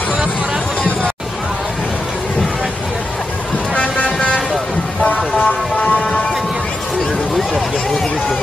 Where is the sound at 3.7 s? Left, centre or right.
Left.